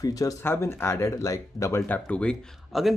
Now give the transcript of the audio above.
Features have been added like double tap to wake. Again,